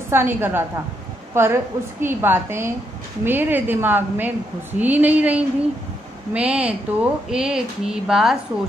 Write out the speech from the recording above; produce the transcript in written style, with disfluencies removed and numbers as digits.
गुस्सा नहीं कर रहा था, पर उसकी बातें मेरे दिमाग में घुस ही नहीं रही थी। मैं तो एक ही बात सोच।